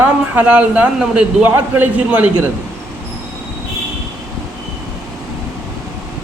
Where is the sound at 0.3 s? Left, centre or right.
Centre.